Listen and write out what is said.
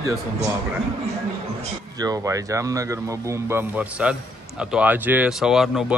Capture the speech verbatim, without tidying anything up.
જશું તો આપણે. જો ભાઈ, જામનગરમાં બૂમ બામ વરસાદ. આ તો આજે સવારનો.